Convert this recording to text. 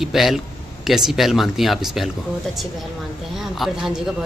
पहल कैसी पहल मानती हैं आप इस पहल को? बहुत अच्छी पहल मानते हैं हम, प्रधान जी को। बहुत।